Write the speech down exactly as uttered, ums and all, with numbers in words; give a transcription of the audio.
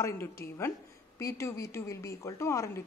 Into T one, P two V two will be equal to R into.